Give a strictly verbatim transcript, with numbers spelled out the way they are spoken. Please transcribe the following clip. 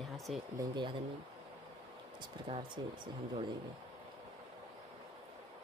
यहाँ से लेंगे आधा नीम, इस प्रकार से इसे हम जोड़ देंगे।